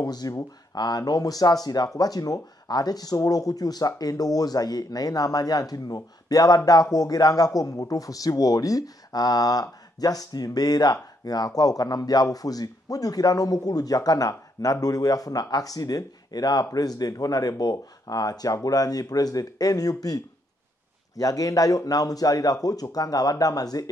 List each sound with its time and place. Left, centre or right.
0.0 s speech: left
21.2 s speech: left